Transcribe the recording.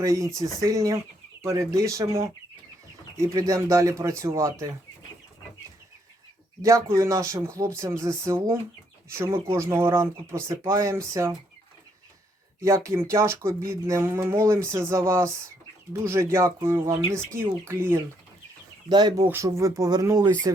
Українці сильні, передишимо і підемо далі працювати. Дякую нашим хлопцям ЗСУ, що ми кожного ранку просипаємося. Як їм тяжко, бідним, ми молимося за вас. Дуже дякую вам, низький уклін. Дай Бог, щоб ви повернулися.